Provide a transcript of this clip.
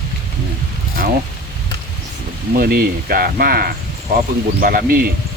เอา มื้อนี้ก็มาขอพึ่งบุญบารมี